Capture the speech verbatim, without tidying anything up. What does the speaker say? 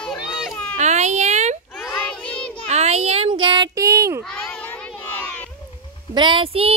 I am I am getting brushing.